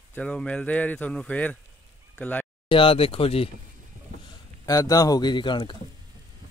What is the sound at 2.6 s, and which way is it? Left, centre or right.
Speech, left.